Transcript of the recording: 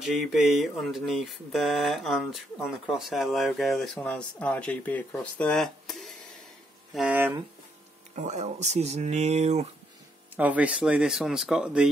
RGB underneath there, and on the Crosshair logo this one has RGB across there. What else is new? Obviously this one's got the